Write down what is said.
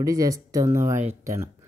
കൂടി ജസ്റ്റ് ഒന്ന് വഴറ്റണം.